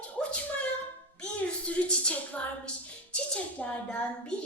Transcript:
Uçmaya bir sürü çiçek varmış. Çiçeklerden biri.